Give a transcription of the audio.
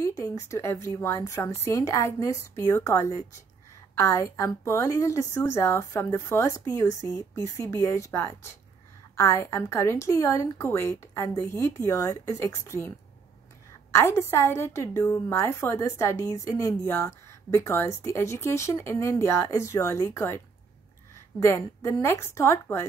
Greetings to everyone from St. Agnes PU College. I am Pearl Edel D'Souza from the first PUC PCBH batch. I am currently here in Kuwait and the heat here is extreme. I decided to do my further studies in India because the education in India is really good. Then the next thought was,